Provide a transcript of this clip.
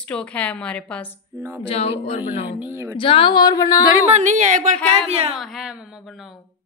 Stock है हमारे पास। No, जाओ और बनाओ। नहीं है बेटा। जाओ और बनाओ। गरिमा नहीं है, एक बार कह दिया। है मम्मा, बनाओ।